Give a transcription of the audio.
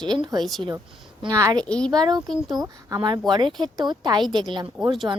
হয়েছিল। আর এইবারও কিন্তু আমার বরের ক্ষেত্রেও তাই দেখলাম, ওর জন্ম।